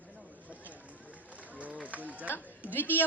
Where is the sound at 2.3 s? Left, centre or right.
Left.